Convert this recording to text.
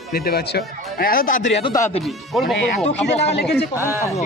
দেখতে পাচ্ছ, মানে এত তাড়াতাড়ি, এত তাড়াতাড়ি করবো, করবো, এত খিদে লাগা লেগেছে, কখন খাবো?